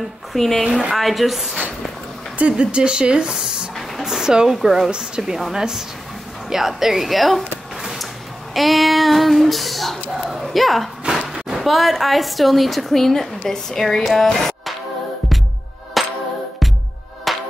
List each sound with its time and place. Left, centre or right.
0.3 s a woman's voice: centre
2.6 s speech: right
4.0 s a sound: centre
4.6 s speech: centre
6.5 s a sound: centre
8.5 s child singing: centre
10.4 s speech: centre
11.1 s a sound: centre
11.5 s a woman's voice: centre
16.0 s music: centre
17.3 s music: centre